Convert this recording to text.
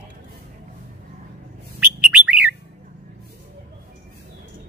(no speech)